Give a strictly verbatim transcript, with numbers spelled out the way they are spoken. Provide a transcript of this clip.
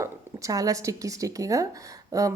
చాలా స్టిక్కీ స్టిక్కీగా.